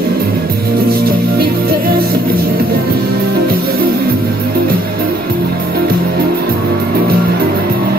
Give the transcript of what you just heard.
Please take me dancing tonight.